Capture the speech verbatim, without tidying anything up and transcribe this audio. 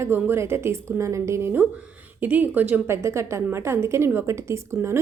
గోంగూర అయితే తీసుకున్నానండి నేను. ఇది కొంచెం పెద్ద కట్ట అనమాట, అందుకే నేను ఒకటి తీసుకున్నాను.